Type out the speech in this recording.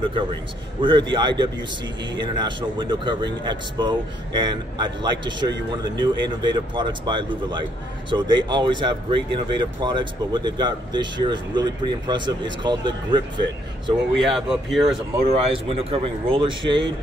Coverings. We're here at the IWCE International Window Covering Expo, and I'd like to show you one of the new innovative products by Louvolite. So they always have great innovative products, but what they've got this year is really pretty impressive. It's called the Grip Fit. So what we have up here is a motorized window covering roller shade.